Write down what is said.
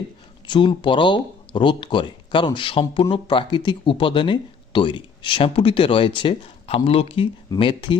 চুল পড়াও রোধ করে, কারণ সম্পূর্ণ প্রাকৃতিক উপাদানে তৈরি। শ্যাম্পুটিতে রয়েছে আমলকি, মেথি।